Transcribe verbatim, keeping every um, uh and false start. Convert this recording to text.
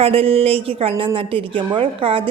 കടലിലേക്ക് കണ്ണും നട്ടിരിക്കുമ്പോൾ കാതിൽ.